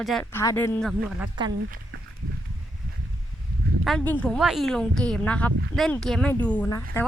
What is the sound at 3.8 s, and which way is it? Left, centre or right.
Speech, centre.